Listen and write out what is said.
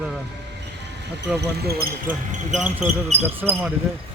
ಹತ್ರ ಬಂದು ಒಂದು ವಿಧಾನಸೌಧದ ದರ್ಶನ ಮಾಡಿದೆ.